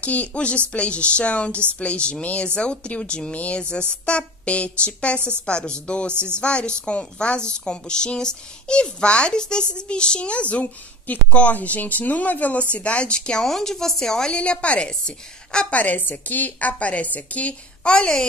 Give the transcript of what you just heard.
Aqui os displays de chão, displays de mesa, o trio de mesas, tapete, peças para os doces, vários vasos com buchinhos e vários desses bichinhos azul, que corre, gente, numa velocidade que aonde você olha, ele aparece. Aparece aqui, aparece aqui. Olha.